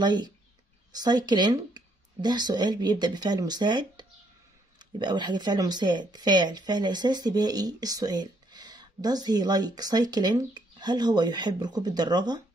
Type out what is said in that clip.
Like cycling؟ ده سؤال بيبدأ بفعل مساعد، يبقى أول حاجة فعل مساعد، فاعل، فعل أساسي، باقي السؤال. Does he like cycling؟ هل هو يحب ركوب الدراجة؟